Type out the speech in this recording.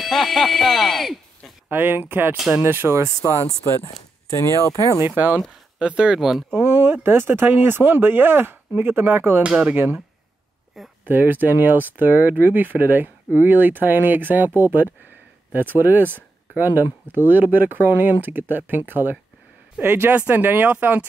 I didn't catch the initial response, but Danielle apparently found a third one. Oh, that's the tiniest one, but yeah, let me get the macro lens out again. Yeah. There's Danielle's third ruby for today. Really tiny example, but that's what it is. Corundum with a little bit of coronium to get that pink color. Hey Justin, Danielle found